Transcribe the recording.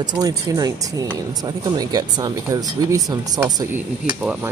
It's only $2.19, so I think I'm gonna get some because we be some salsa eating people at my